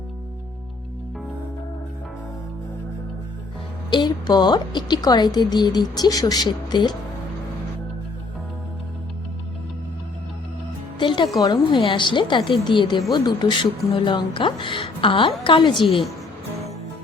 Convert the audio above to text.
এরপর একটি কড়াইতে দিয়ে দিচ্ছি সর্ষের তেল। তেলটা গরম হয়ে আসলে তাতে দিয়ে দেব দুটো শুকনো লঙ্কা আর কালো জিরে।